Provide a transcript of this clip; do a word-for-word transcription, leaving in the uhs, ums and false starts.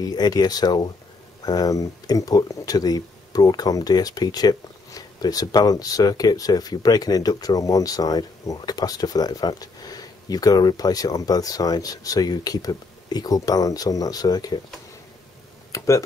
A D S L um, input to the Broadcom D S P chip, but it's a balanced circuit, so if you break an inductor on one side, or a capacitor for that in fact, you've got to replace it on both sides so you keep an equal balance on that circuit. But